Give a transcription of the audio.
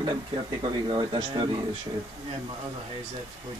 Nem kérték a végrehajtás törlését. Nem, az a helyzet, hogy